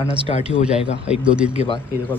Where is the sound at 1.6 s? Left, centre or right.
Centre.